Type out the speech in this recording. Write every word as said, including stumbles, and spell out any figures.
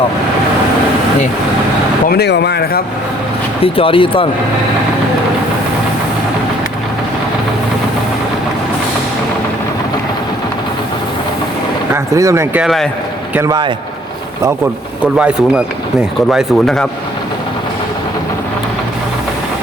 นี่ พอมันเด้งออกมานะครับ ที่จอดิจิตอล อ่ะทีนี้ตำแหน่งแกนอะไร แกน Y เรากดกด Y ศูนย์ก่อนนี่กด Y ศูนย์นะครับ